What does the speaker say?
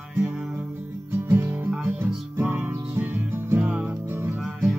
I am. I just want you to know who I am.